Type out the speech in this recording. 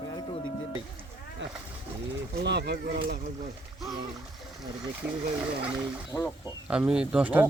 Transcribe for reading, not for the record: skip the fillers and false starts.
আমি 10টার।